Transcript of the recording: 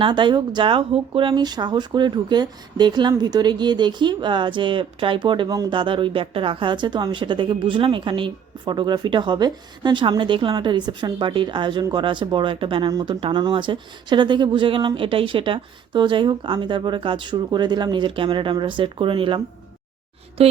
তাই হোক, যা হোক করে আমি সাহস করে ঢুকে দেখলাম, ভিতরে গিয়ে দেখি যে ট্রাইপড এবং দাদার ওই ব্যাগটা রাখা আছে। তো আমি সেটা দেখে বুঝলাম এখানেই ফটোগ্রাফিটা হবে। দেন সামনে দেখলাম একটা রিসেপশন পার্টির আয়োজন করা আছে, বড় একটা ব্যানার মতন টানানো আছে, সেটা দেখে বুঝে গেলাম এটাই সেটা। তো যাই হোক, আমি তারপরে কাজ শুরু করে দিলাম, নিজের ক্যামেরা ট্যামেরা সেট করে নিলাম। তো।